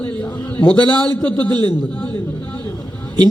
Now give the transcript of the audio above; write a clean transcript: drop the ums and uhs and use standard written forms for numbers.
മുതലാളിത്തത്തിൽ നിന്ന്.